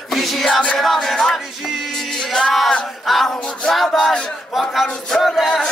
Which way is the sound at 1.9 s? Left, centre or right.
Centre.